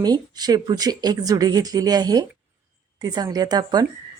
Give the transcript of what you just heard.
मी शेपूची एक जुडी घेतलेली आहे, ती चांगली आता आपण.